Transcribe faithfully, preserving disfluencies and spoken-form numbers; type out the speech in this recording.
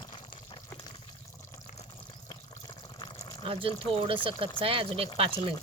अजून थोडंसं कच्चं आहे, अजून एक पाच मिनिट.